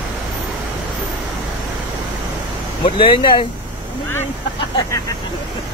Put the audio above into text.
មុតលេងដែរ។